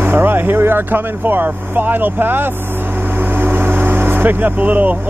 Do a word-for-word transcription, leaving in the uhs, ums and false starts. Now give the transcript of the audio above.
All right, here we are coming for our final pass. Just picking up a little,